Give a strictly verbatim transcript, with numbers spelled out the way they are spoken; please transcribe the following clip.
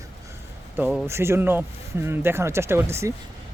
তো সেই জন্য দেখানোর চেষ্টা করতেছি।